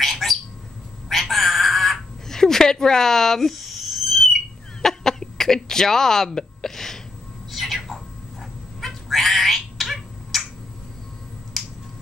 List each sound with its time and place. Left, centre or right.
0.0 s bird: centre
1.0 s a sound: centre
11.6 s finger snapping: centre